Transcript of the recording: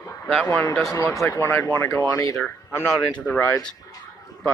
That one doesn't look like one I'd want to go on either. I'm not into the rides.